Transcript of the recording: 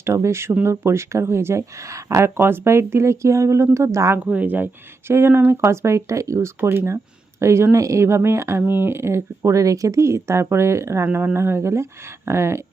বেশ সুন্দর পরিষ্কার হয়ে যায়। আর কসবাইট দিলে কী হয় বলুন তো, দাগ হয়ে যায়, সেই জন্য আমি কসবাইটটা ইউজ করি না। এই জন্য এইভাবে আমি করে রেখে দিই, তারপরে রান্নাবান্না হয়ে গেলে।